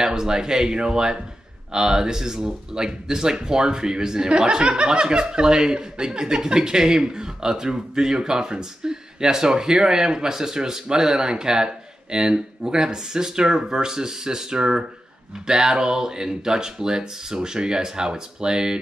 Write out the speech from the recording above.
Was like, hey, you know what? This is like porn for you, isn't it? Watching us play the game through video conference. Yeah, so here I am with my sisters, Marilena and Kat, and we're gonna have a sister versus sister battle in Dutch Blitz. So we'll show you guys how it's played.